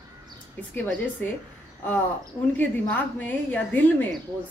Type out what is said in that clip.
इसके वजह से उनके दिमाग में या दिल में बोल।